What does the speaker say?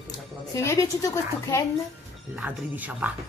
Se vi è piaciuto questo Ken, Ladri di ciabatte.